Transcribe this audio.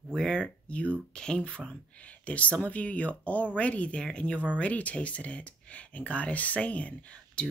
where you came from. There's some of you, you're already there and you've already tasted it. And God is saying, do